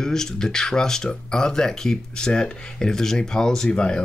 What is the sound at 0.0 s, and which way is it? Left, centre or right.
Speech, centre.